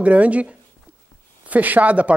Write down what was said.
Grande, fechada.